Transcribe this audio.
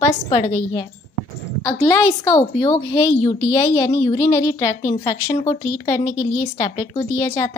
पस पड़ गई है। अगला इसका उपयोग है यूटीआई यानी urinary tract infection को ट्रीट करने के लिए इस टैबलेट को दिया जाता।